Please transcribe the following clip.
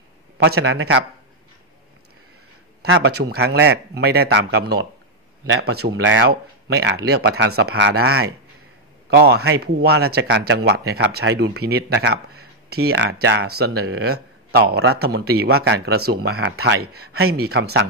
เพราะฉะนั้นนะครับ ถ้าประชุมครั้งแรกไม่ได้ตามกำหนด และประชุมแล้วไม่อาจเลือกประธานสภาได้ ก็ให้ผู้ว่าราชการจังหวัดนะครับใช้ดุลพินิจนะครับที่อาจจะเสนอต่อรัฐมนตรีว่าการกระทรวงมหาดไทยให้มีคำสั่ง